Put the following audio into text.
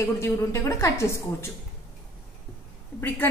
ఎగుడు దిగుడు ఉంటే కూడా కట్ చేసుకోవచ్చు. ఇప్పుడు ఇక్కడ